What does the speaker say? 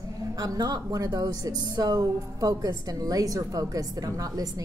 I'm not one of those that's so focused and laser focused that I'm not listening.